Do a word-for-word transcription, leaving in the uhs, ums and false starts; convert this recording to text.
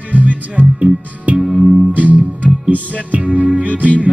In return. You said you'd be.